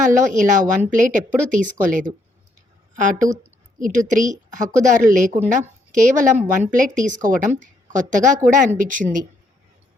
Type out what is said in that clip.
ఇలా one plate ఎప్పుడూ తీసుకోలేదు. అటు ఇటు 3 హక్కుదారులు లేకుండా కేవలం వన్ ప్లేట్ తీసుకోవడం కొత్తగా కూడా అనిపించింది.